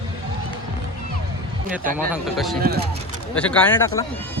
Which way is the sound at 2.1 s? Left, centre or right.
Centre.